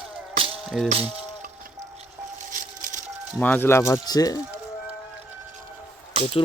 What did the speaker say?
এই দেখুন মাছ লাফাচ্ছে প্রচুর।